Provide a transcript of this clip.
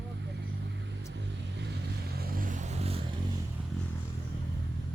(no speech)